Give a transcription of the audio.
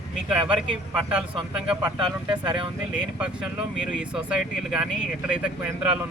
మీకు ఎవరికి పట్టాలు సొంతంగా పట్టాలుంటే సరే ఉంది, లేని పక్షంలో మీరు ఈ సొసైటీలు కానీ ఎక్కడైతే కేంద్రాలు.